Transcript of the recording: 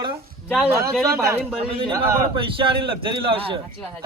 ચાલ લક્ઝરી ભાડીને બદલી અમે તો એના પર પૈસા આલીને લક્ઝરી લાવશે. સાચી વાત.